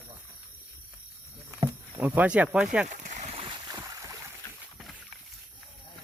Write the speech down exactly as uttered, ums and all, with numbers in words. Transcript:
โอ้ยปล่อยเสียกปล่อยเสียก